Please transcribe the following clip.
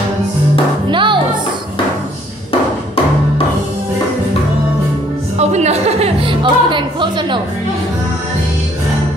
Nose. Open and close the nose.